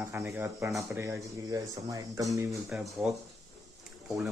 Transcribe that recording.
खाने के बाद पढ़ना पड़ेगा क्योंकि गाइस समय एकदम नहीं मिलता है, बहुत प्रॉब्लम।